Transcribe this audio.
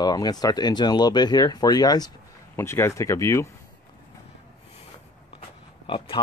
So I'm gonna start the engine a little bit here for you guys. I want you guys to take a view up top.